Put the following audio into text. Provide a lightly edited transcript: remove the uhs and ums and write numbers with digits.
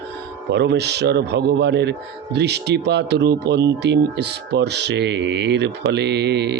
পরমেশ্বর ভগবানের দৃষ্টিপাত রূপ অন্তিম স্পর্শের ফলে।